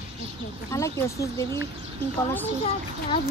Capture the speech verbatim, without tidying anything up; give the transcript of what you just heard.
I like your shoes, baby. Pink color shoes.